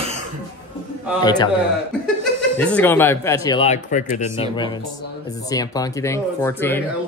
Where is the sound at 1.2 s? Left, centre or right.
Centre.